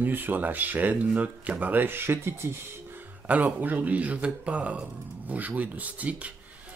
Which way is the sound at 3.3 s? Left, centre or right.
Right.